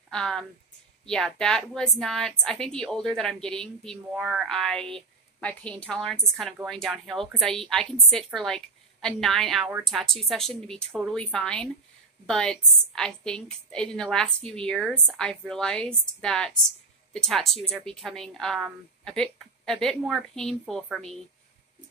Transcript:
Yeah, that was not, I think the older that I'm getting, the more my pain tolerance is kind of going downhill, because I can sit for like a 9-hour tattoo session to be totally fine. But I think in the last few years, I've realized that the tattoos are becoming a bit more painful for me.